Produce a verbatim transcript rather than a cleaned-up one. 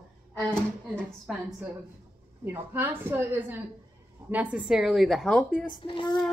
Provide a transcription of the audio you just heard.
and inexpensive. You know, pasta isn't necessarily the healthiest thing around.